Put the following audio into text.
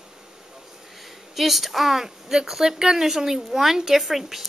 Just, the clip gun, there's only one different